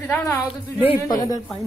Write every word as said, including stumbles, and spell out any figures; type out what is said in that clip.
নেই, পাইনি।